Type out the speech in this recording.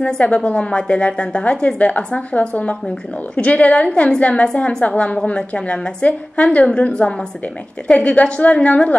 Səbəb olan maddələrdən daha tez və asan xilas olmaq mümkün olur. Hüceyrələrin təmizlənməsi həm sağlamlığın möhkəmlənməsi, həm də ömrün uzanması deməkdir. Tədqiqatçılar inanırlar.